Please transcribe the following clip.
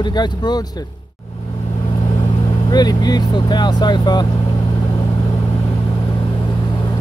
To go to Broadstone. Really beautiful canal so far.